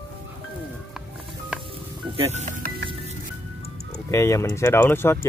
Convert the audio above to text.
Ok. Ok, giờ mình sẽ đổ nước sốt.